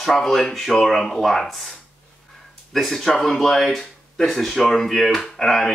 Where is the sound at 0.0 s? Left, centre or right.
Centre.